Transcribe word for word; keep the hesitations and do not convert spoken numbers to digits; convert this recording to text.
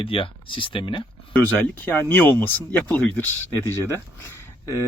Medya sistemine. Özellik yani niye olmasın, yapılabilir neticede.